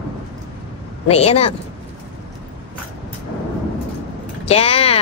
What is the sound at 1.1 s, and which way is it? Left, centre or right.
Speech, centre.